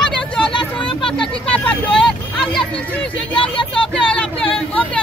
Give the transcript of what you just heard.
Pa bezwen yo la, se yon pakèt ki kapab yo ye. Ariel se chirijyen li, Ariel se opere l ap opere.